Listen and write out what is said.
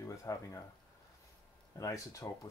With having an isotope with